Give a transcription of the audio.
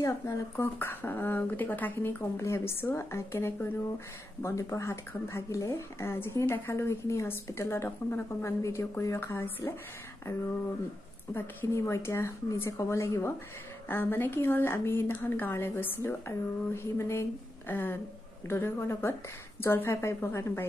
আপোনালোকক গোটেই কথাখিনি ক'ম বুলি ভাবিছোঁ, কেনেকৈনো বন্দীপৰ হাতখন ভাগিলে। যিখিনি দেখালোঁ সেইখিনি হস্পিটেলত অকণমান অকণমান ভিডিঅ' কৰি ৰখা হৈছিলে আৰু বাকীখিনি মই এতিয়া নিজে ক'ব লাগিব। মানে কি হ'ল, আমি সেইদিনাখন গাঁৱলৈ গৈছিলোঁ আৰু সি মানে দদৈকৰ লগত জলফাই পাৰিবৰ কাৰণে।